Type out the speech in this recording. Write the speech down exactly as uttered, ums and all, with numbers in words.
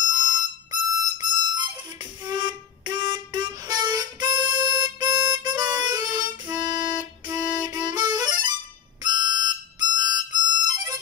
(no speech)